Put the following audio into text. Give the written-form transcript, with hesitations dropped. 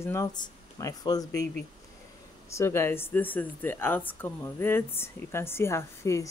Not my first baby. So guys, this is the outcome of it. You can see her face.